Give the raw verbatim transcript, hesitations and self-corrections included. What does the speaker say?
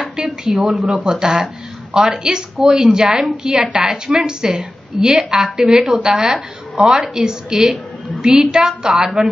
Active thiol group होता है और इस कोएंजाइम की अटैचमेंट से ये एक्टिवेट होता है और इसके बीटा कार्बन।